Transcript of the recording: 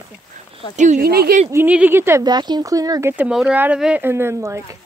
Dude, you need to get that vacuum cleaner, get the motor out of it, and then like.